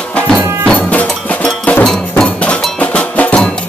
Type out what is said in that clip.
(no speech)